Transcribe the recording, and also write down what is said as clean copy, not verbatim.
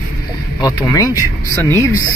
Atualmente, Sanives.